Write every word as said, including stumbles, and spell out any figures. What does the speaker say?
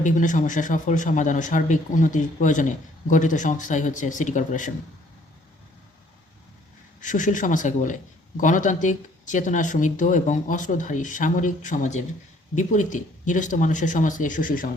বিভিন্ন সমস্যার সফল সমাধান ও সার্বিক উন্নতির প্রয়োজনে গঠিত সংস্থাই হচ্ছে সিটি কর্পোরেশন। সুশীল সমাজ কাকে বলে? গণতান্ত্রিক চেতনা সমৃদ্ধ এবং অস্ত্রধারী সামরিক সমাজের বিপরীতে নিরস্ত্র মানুষের সমাজকে সুশীল সমাজ।